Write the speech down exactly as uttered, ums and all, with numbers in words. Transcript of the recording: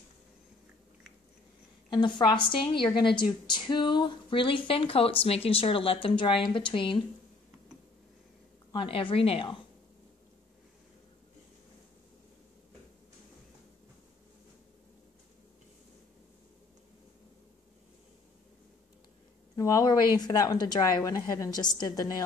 And the frosting, you're gonna do two really thin coats, making sure to let them dry in between on every nail. And while we're waiting for that one to dry, I went ahead and just did the nail.